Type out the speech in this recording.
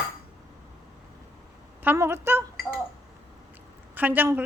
다 먹었어? 어. 간장.